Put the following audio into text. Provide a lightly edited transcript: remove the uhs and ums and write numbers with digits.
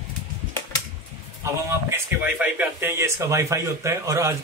अब हम आपके इसके वाईफाई पे आते हैं। ये इसका वाईफाई होता है और आज।